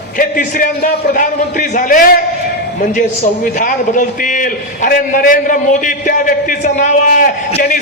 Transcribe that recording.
हे तिसऱ्यांदा प्रधानमंत्री झाले म्हणजे संविधान बदलतील. अरे, नरेंद्र मोदी त्या व्यक्तीचं नाव आहे ज्यांनी.